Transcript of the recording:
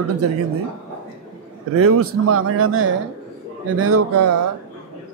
జరిగింది. రేవు సినిమా అనగానే నేనేదో ఒక